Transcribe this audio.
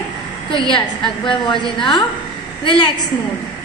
So yes, Akbar was in a relaxed mood.